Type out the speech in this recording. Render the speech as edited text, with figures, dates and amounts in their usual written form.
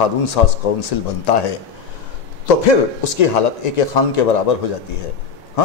कानून साज काउंसिल बनता है तो फिर उसकी हालत एक खान के बराबर हो जाती है।